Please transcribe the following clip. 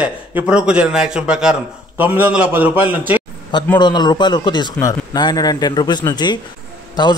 ఇప్పటివరకు జరిగిన యాక్షన్ ప్రకారం 910 రూపాయల నుంచి 1300 రూపాయల వరకు తీసుకున్నారు. 910 రూపీస్ నుంచి.